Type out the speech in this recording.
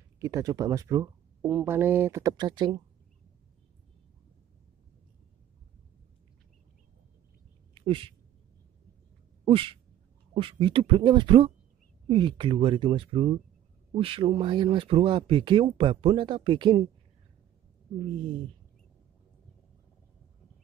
Kita coba Mas Bro, umpannya tetap cacing. Ush, ush, ush, itu belutnya Mas Bro. Wih, keluar itu Mas Bro. Wih, lumayan Mas Bro, ABG, babon atau ABG nih. Wih.